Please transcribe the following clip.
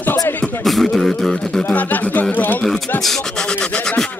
That's not wrong. That's not wrong, is it?